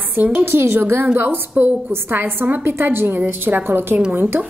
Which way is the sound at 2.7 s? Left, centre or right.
Right.